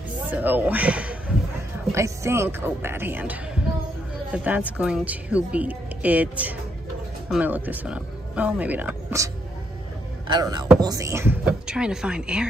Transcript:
So I think, oh, bad hand, but that's going to be it. I'm gonna look this one up. Oh, maybe not. I don't know. We'll see. I'm trying to find Aaron.